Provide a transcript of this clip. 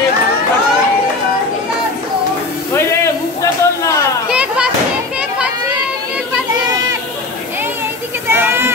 Cake বাঁচিয়ে, cake বাঁচিয়ে, cake বাঁচিয়ে। এই এইদিকে দেখ।